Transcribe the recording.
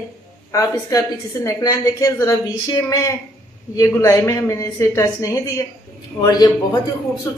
आप इसका पीछे से नेकलाइन देखें, ज़रा वी शेप में है, ये गुलाई में हमने इसे टच नहीं दिया और ये बहुत ही खूबसूरत।